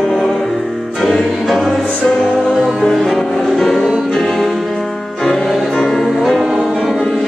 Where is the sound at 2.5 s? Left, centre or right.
Centre.